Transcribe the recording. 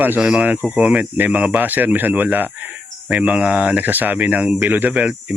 So may mga nagko-comment, may mga basher, minsan wala. May mga nagsasabi ng below the belt.